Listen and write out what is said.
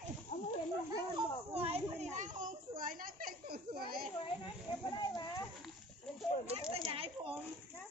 เอาไม่เห็นน้องเพื่อนบอก สวยคนนี้นางองสวยนางแต่งตัวสวย สวยนะเก็บมาได้ไหม นางสยายผม